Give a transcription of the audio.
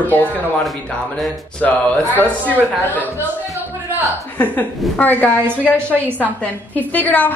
We're both going to want to be dominant, so let's see what happens. Bill's going to go put it up. All right, guys, we got to show you something. He figured out